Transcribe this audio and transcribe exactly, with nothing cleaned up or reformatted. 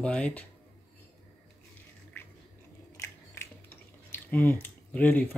Bite. Mm, really.